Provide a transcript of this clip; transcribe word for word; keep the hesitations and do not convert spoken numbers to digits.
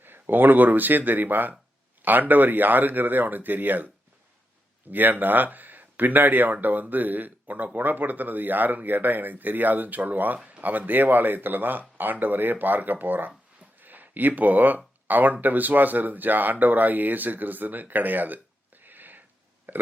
உங்களுக்கு ஒரு விஷயம் தெரியுமா? ஆண்டவர் யாருங்கிறதே அவனுக்கு தெரியாது. ஏன்னா பின்னாடி அவன்கிட்ட வந்து உன்னை குணப்படுத்தினது யாருன்னு கேட்டால் எனக்கு தெரியாதுன்னு சொல்லுவான். அவன் தேவாலயத்துல தான் ஆண்டவரையே பார்க்க போறான். இப்போ அவன்கிட்ட விசுவாசம் இருந்துச்சா ஆண்டவராகிய இயேசு கிறிஸ்துன்னு? கிடையாது.